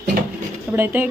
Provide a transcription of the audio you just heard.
ఇప్పుడైతే.